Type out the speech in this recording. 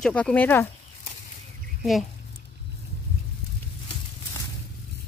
Pucuk paku merah. Ni.